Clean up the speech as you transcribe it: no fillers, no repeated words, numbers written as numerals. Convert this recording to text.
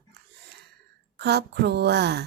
ครอบครัว